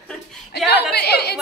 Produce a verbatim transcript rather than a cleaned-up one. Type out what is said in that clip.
Yeah, no, but it,